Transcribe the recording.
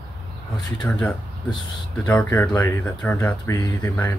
Well, she turns out, this the dark-haired lady that turns out to be the main